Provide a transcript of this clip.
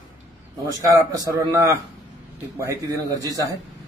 नमस्कार, आपल्या सर्वांना एक माहिती देणं गरजेचं आहे.